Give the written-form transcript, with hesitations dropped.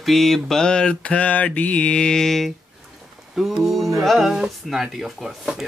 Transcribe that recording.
Happy birthday to us, Natty, of course.